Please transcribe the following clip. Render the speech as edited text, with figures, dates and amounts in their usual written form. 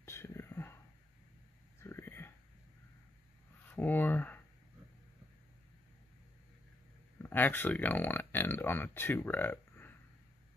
2, 3, 4. I'm actually going to want to end on a 2 wrap.